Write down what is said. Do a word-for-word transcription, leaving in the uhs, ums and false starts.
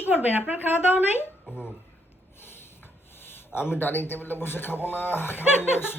কি করবেন? আপনার খাওয়া দাওয়া নাই? হুম। আমি ডাইনিং টেবিলে বসে খাবো না, খাবো।